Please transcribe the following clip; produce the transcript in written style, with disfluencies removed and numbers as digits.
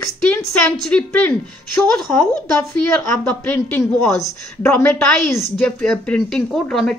16th century print shows how the fear of the printing was dramatized. जब printing को।